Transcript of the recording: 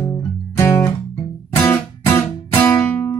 (no speech)